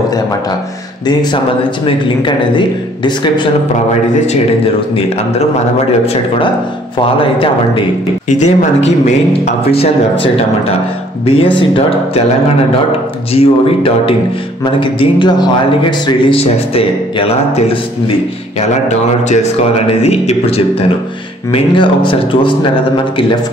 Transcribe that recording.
అవుతాయి అన్నమాట. దీనికి సంబంధించి మీకు లింక్ అనేది డిస్క్రిప్షన్లో ప్రొవైడ్ అయితే చేయడం జరుగుతుంది. అందరూ మనబడి వెబ్సైట్ కూడా ఫాలో అయితే అవ్వండి. ఇదే మనకి main official website అన్నమాట, bse.telangana.gov.in. మనకి దీంట్లో hall tickets release చేస్తే ఎలా తెలుస్తుంది, ఎలా డౌన్లోడ్ చేసుకోవాలనేది ఇప్పుడు చెప్తాను. మెయిన్గా ఒకసారి చూస్తున్నారు కదా, మనకి లెఫ్ట్